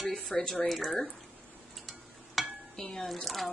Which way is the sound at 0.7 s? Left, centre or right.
Centre.